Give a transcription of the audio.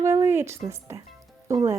Величносте.